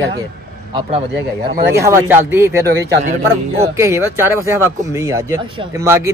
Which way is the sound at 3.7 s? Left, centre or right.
Centre.